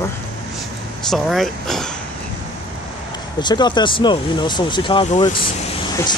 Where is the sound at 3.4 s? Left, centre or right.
Centre.